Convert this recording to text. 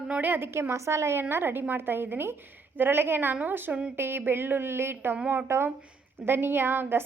ನೋಡಿ, ಅದಕ್ಕೆ ಮಸಾಲೆಯನ್ನು ರೆಡಿ ಮಾಡ್ತಾಯಿದ್ದೀನಿ. ಇದರೊಳಗೆ ನಾನು ಶುಂಠಿ, ಬೆಳ್ಳುಳ್ಳಿ, ಟೊಮೊಟೊ, ಧನಿಯಾ,.